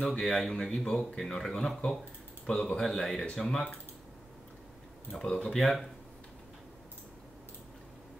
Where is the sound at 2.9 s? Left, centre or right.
Centre.